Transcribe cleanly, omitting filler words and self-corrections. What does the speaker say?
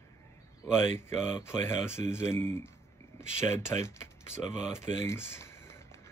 Like playhouses and shed types of things.